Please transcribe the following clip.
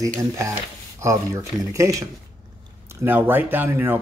The impact of your communication. Now, write down in your